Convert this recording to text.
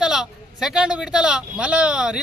Second విడతల మళ్ళా.